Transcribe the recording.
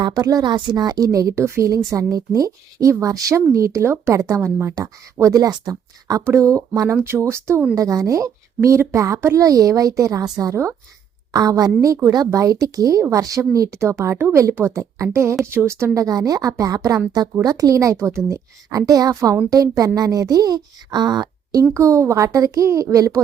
పేపర్లో రాసిన ఈ నెగిటివ్ ఫీలింగ్స్ అన్నిటినీ ఈ వర్షం నీటిలో పెడతామన్నమాట, వదిలేస్తాం. అప్పుడు మనం చూస్తూ ఉండగానే మీరు పేపర్లో ఏవైతే రాసారో అవన్నీ కూడా బయటికి వర్షం నీటితో పాటు వెళ్ళిపోతాయి. అంటే మీరు చూస్తుండగానే ఆ పేపర్ అంతా కూడా క్లీన్ అయిపోతుంది. అంటే ఆ ఫౌంటైన్ పెన్ అనేది ఇంకు వాటర్కి వెళ్ళిపోతుంది.